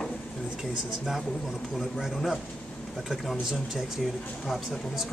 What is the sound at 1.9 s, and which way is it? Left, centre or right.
Speech, centre.